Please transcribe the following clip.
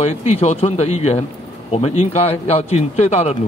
为地球村的一员，我们应该要尽最大的努。